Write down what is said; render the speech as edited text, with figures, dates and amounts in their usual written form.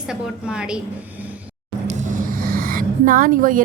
Support ಮಾಡಿ. ನಾನು ಇವಾಗ.